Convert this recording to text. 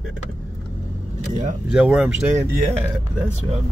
Yeah. Is that where I'm staying? Yeah, that's where I'm.